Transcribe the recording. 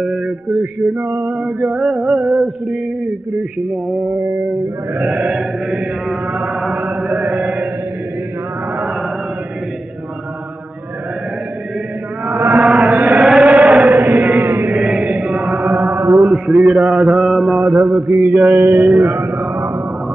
कृष्ण जय श्री कृष्ण। बोल श्री राधा माधव की जय।